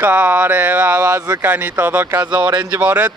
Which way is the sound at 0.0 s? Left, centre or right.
Right.